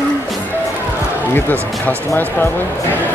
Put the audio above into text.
You can get this customized probably.